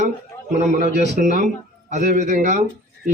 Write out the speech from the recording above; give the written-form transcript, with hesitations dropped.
మనం చేస్తున్నాం. అదేవిధంగా.